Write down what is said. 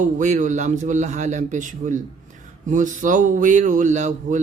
লাম জবর হা লাম পেশ হুল, মুসাউয়িরু লাহুল।